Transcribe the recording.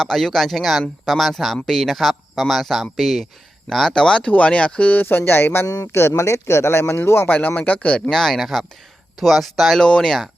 อายุการใช้งานประมาณ 3 ปีนะครับ ประมาณ 3 ปีนะแต่ว่าถั่วเนี่ยคือส่วนใหญ่มันเกิดเมล็ดเกิดอะไรมันร่วงไปแล้วมันก็เกิดง่ายนะครับ ถั่วสไตโลเนี่ย